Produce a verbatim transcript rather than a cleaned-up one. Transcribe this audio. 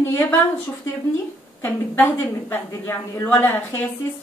النيابة شفت ابني كان متبهدل متبهدل، يعني الولا خاسس.